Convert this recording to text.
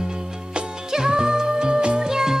To hold.